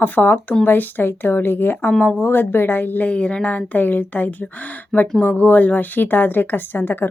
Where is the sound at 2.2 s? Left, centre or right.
Left.